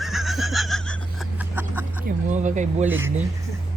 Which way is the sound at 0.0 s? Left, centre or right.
Centre.